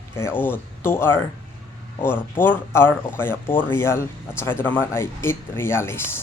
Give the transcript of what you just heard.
Kaya o 2R or 4R o kaya 4 real, at saka ito naman ay 8 reales.